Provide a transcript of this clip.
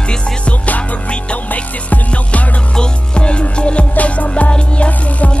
This is a robbery, don't make this to no murder, fool. When you killing though, somebody else is on.